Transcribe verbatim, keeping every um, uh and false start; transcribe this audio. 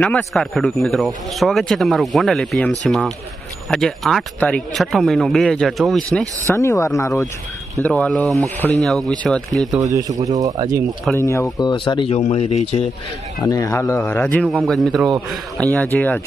નમસ્કાર ખેડૂત મિત્રો, સ્વાગત છે તમારું ગોંડલ એપીએમસીમાં. આજે આઠ તારીખ છઠ્ઠો મહિનો બે હજાર ચોવીસને શનિવારના રોજ મિત્રો હાલ મગફળીની આવક વિશે વાત કરીએ તો જોઈ શકો છો આજે મગફળીની આવક સારી જોવા મળી રહી છે. અને હાલ હરાજીનું કામકાજ મિત્રો અહીંયા જે આ